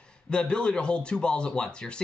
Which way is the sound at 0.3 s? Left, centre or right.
Centre.